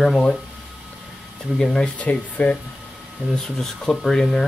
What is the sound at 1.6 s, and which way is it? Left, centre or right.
Speech, centre.